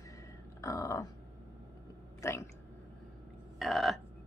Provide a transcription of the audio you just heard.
thing.